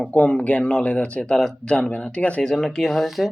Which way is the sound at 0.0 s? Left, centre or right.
Left.